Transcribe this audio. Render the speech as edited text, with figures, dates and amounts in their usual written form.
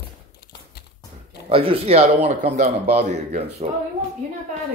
I just, yeah, I don't want to come down and bother you again, so. Oh, you won't, you're not bothering.